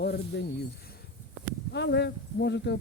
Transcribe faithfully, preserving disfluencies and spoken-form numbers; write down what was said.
Орденів. Але можете.